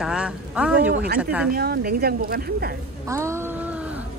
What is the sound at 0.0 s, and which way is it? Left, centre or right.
Speech, centre.